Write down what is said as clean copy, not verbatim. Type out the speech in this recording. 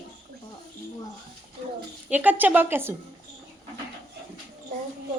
એક જ છે બ કે શું?